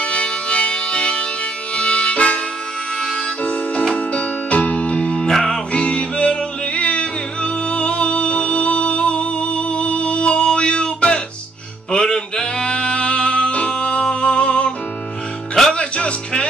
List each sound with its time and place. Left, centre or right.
0.0 s music: left
1.8 s harmonica: left
3.9 s music: left
5.3 s music: centre
5.7 s music: left
15.7 s music: left